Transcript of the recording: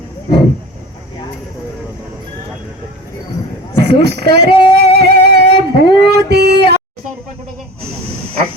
ಸುಟ್ಟರೆ ಬೂದಿಯ. ರೂಪಾಯಿ ಕೊಡೋದು.